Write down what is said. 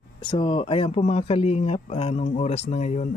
So, ayan po mga kalingap, anong oras na ngayon?